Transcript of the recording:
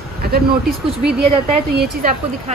अगर नोटिस कुछ भी दिया जाता है तो ये चीज़ आपको दिखा।